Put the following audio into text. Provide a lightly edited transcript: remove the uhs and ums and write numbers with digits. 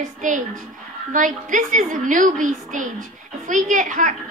Stage. Like, this is a newbie stage. If we get hard.